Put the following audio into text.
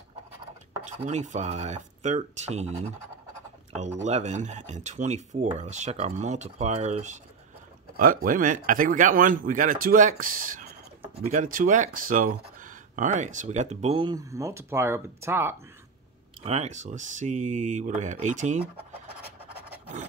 25, 13, 11, and 24. Let's check our multipliers. Oh, wait a minute. I think we got one. We got a 2x. We got a 2x. So, all right. So we got the boom multiplier up at the top. All right. So let's see. What do we have? 18.